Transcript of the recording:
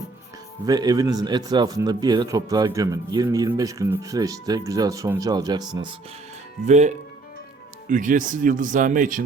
Ve evinizin etrafında bir yere toprağa gömün. 20-25 günlük süreçte güzel sonucu alacaksınız. Ve ücretsiz yıldızname için